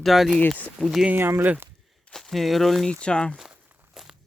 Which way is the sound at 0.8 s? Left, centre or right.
Centre.